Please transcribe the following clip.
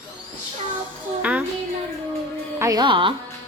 อ่ะ เอาอีกแล้วเหรอ?